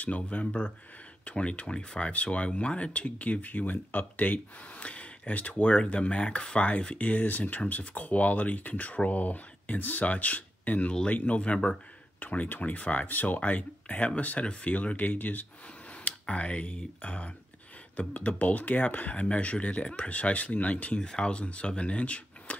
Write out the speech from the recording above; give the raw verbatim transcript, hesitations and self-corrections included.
November twenty twenty-five. So I wanted to give you an update as to where the Mach five is in terms of quality control and such in late November twenty twenty-five. So I have a set of feeler gauges. I uh, the, the bolt gap, I measured it at precisely nineteen thousandths of an inch.